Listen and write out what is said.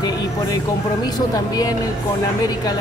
Y por el compromiso también con América.